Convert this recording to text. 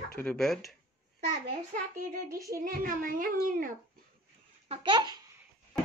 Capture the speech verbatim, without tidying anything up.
To the bed. Pak, besok tidur di sini namanya nginep. Oke?